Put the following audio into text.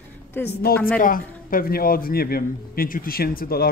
To jest Nocka pewnie od, nie wiem, 5000 dolarów.